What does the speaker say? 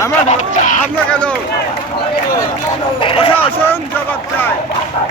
আমার হামলা কেন? প্রশাসন জবাব চাই।